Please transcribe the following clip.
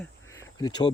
근데 저